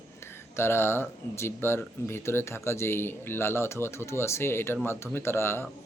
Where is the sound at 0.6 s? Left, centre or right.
Left.